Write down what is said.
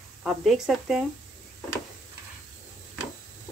आप देख सकते हैं।